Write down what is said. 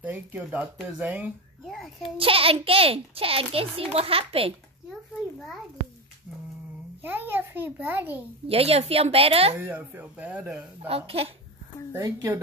Thank you, Dr. Zhang. Check again. Check again. See what happened. You feel better. Yeah, you feel better. Yeah, you feel better? Yeah, I feel better now. Okay. Thank you.